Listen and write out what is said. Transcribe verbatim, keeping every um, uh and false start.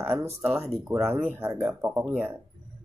Setelah dikurangi harga pokoknya.